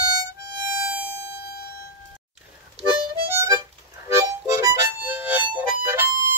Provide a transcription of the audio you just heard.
(no speech)